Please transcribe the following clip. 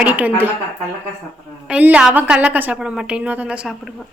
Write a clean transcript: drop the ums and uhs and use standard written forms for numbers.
ஆடிட்டு வந்து. கடலக்காய் சாப்பிட்றாங்க. இல்லை, அவன் கடலக்காய் சாப்பிட மாட்டான், இன்னொருத்தன் தான் சாப்பிடுவான்.